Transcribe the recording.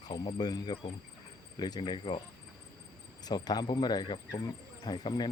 เข้ามาเบิ่งครับผม หรือจั่งใดก็ สอบถามผมมาได้ครับ ผมให้คำแนะ